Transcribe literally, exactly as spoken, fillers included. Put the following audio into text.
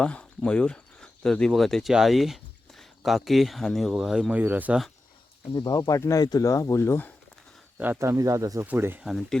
मयूर. तर ती बघा त्याची आई, काकी आणि बघा हे मयूर असा. आणि भाऊ पाटणा येतो बोललो. तर आता आम्ही जात असो पुढे आणि.